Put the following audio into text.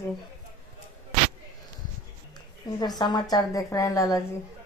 इधर समाचार देख रहे हैं लाला जी।